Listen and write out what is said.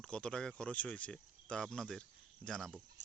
কত টাকা খরচ হয়েছে তা আপনাদের জানাবো।